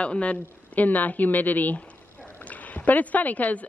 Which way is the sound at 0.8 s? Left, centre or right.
Left.